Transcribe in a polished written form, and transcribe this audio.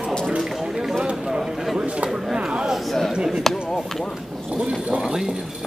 Works for now. They're all blind. Don't leave.